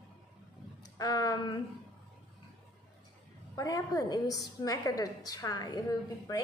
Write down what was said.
What happened if you smack at the try? It will be break.